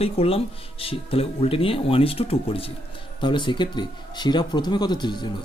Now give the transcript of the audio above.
করলাম, তাহলে উল্টে নিয়ে 1:2 করেছি। তাহলে সেক্ষেত্রে সিরাপ প্রথমে কত ছিল?